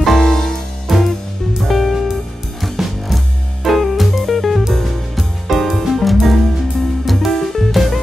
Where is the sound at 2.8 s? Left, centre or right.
Centre.